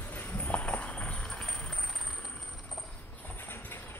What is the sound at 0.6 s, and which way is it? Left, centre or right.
Clip-clop, left.